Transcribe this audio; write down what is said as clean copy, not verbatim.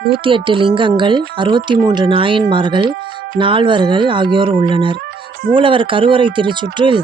108 லிங்கங்கள், 63 நாயன்மார்கள், நால்வர்கள் ஆகியோர் உள்ளனர். மூலவர் கருவறை திருச்சுற்றில்.